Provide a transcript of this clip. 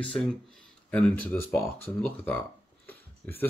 Casing and into this box. I mean, look at that. If this